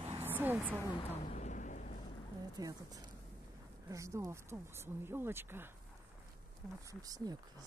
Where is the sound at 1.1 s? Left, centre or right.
Left.